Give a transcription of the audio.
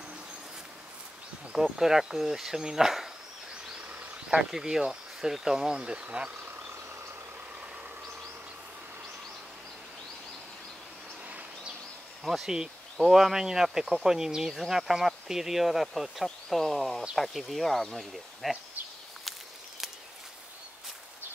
極楽趣味の焚き火をすると思うんですが、もし大雨になってここに水が溜まっているようだとちょっと焚き火は無理ですね。